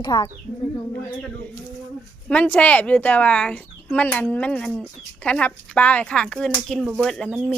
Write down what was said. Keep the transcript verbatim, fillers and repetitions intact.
คัก มันแซ่บอยู่แต่ว่ามันอันมันอันคันทับปลาไว้ข้างคืนนะกินบ่เบิดแล้วมัน